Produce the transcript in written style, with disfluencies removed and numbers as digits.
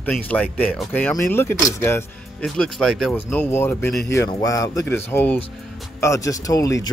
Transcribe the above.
Things like that, okay? I mean, look at this, guys. It looks like there was no water been in here in a while. Look at this hose, just totally dry.